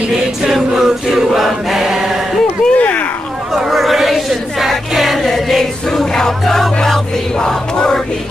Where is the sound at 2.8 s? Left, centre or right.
Left.